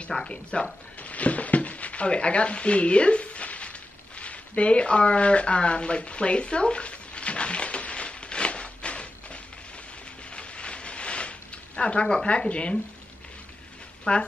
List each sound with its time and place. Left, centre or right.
0.2 s speech: centre
4.2 s a sound: left
14.1 s speech: left